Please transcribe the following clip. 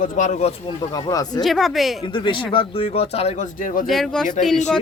গজ 12 গজ পর্যন্ত কাপড় আছে যেভাবে, কিন্তু বেশিরভাগ 2 গজ, 2.5 গজ, 1.5 গজ, 1.5 গজ, 3 গজ।